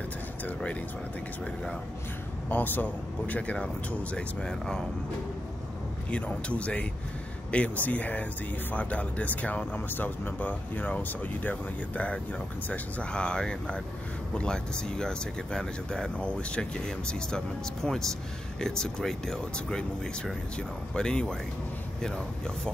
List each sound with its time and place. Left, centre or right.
0.6 s speech: left
2.5 s speech: left
4.5 s speech: centre
6.0 s speech: left